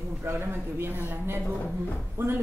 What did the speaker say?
Un programa que viene en las netbooks. Uno le